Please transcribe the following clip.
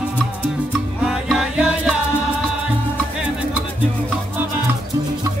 Ay, ay, ay, ay, que me cometió Don Tomás.